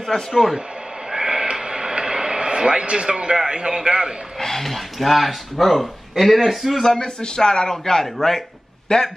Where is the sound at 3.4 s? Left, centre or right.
Right.